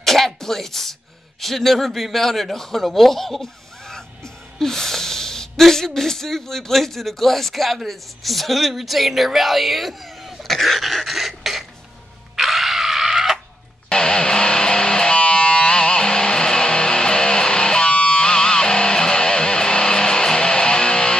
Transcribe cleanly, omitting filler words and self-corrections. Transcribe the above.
Cat plates should never be mounted on a wall. They should be safely placed in a glass cabinet so they retain their value.